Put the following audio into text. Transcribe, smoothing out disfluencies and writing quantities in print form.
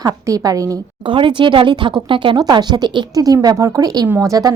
ভাবতেই পারিনি। ঘরে যে ডালই থাকুক না কেন তার সাথে একটি ডিম ব্যবহার করে এই মজাদার।